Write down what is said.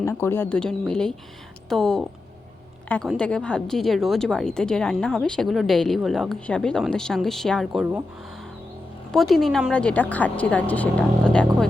করি আর দুজন মিলেই। তো এখন থেকে ভাবছি যে রোজ বাড়িতে যে রান্না হবে সেগুলো ডেইলি ভ্লগ হিসাবে তোমাদের সঙ্গে শেয়ার করব। প্রতিদিন আমরা যেটা খাচ্ছি দাচ্ছি সেটা। তো দেখো।